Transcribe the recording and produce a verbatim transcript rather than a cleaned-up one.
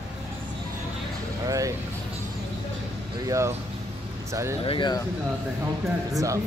All right, here we go. Excited? There we go. What's up?